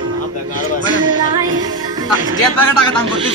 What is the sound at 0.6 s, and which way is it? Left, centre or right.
Music, right.